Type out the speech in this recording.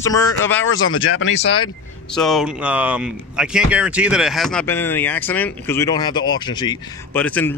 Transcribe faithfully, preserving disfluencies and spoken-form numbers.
Customer of ours on the Japanese side. So um, I can't guarantee that it has not been in any accident because we don't have the auction sheet, but it's in.